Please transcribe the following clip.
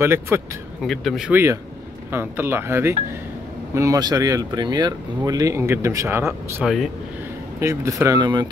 بالك فت نقدم شوية، ها نطلع هذه من marche arrière ل première، نولي نقدم شعره، ça y est نجبد frein à main.